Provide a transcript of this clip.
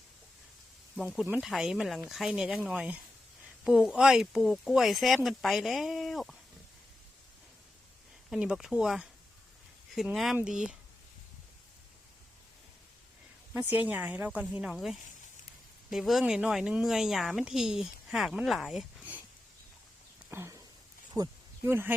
หม่องพุ้นมันไถมันหลังไคเนี่ยจักหน่อย ปลูกอ้อยปลูกกล้วยแซมกันไปแล้ว อันนี้บักถั่ว ขึ้นงามดี มาเสียหญ้าให้ลาวก่อนพี่น้องเอ้ย ได้เวิ้งหน่อยๆ นึงเมื่อย หญ้ามันถี่ ฮากมันหลาย พุ้น อยู่ไฮ่